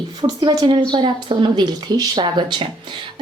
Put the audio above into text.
Food સેવા channel પર આપ સૌનું દિલથી સ્વાગત છે.